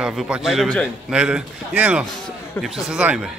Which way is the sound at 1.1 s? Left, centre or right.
Centre.